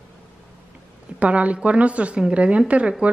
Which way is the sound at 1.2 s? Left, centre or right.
Right.